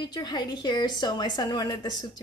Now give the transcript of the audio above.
Future Heidi here. So my son wanted the soup to